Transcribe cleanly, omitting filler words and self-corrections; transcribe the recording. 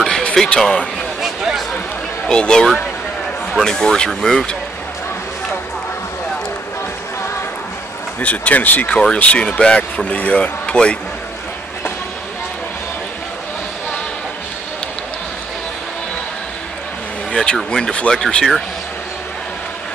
Phaeton. A little lowered, running board is removed. This is a Tennessee car you'll see in the back from the plate. You got your wind deflectors here.